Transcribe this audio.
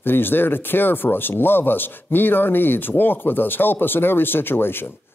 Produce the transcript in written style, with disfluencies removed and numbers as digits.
That he's there to care for us, love us, meet our needs, walk with us, help us in every situation.